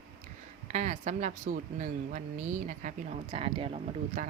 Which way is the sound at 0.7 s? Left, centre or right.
Right.